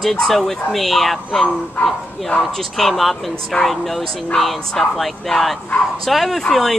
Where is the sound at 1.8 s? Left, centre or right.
Left.